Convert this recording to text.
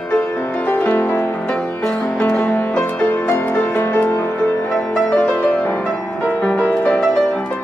(no speech)